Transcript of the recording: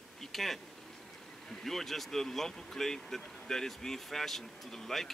You can't. You are just the lump of clay that is being fashioned to the like.